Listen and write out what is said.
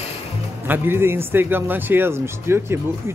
Ha, biri de Instagram'dan şey yazmış. Diyor ki bu